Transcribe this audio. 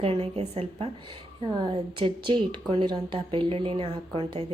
ಒಗ್ಗರಣೆಗೆ ಸ್ವಲ್ಪ ಜಜ್ಜಿ ಇಟ್ಕೊಂಡಿರೋಂಥ ಬೆಳ್ಳುಳ್ಳಿನ ಹಾಕ್ಕೊಳ್ತಾ ಇದ್ದೀನಿ.